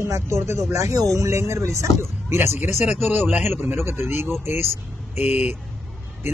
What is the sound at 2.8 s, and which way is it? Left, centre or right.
Speech, right.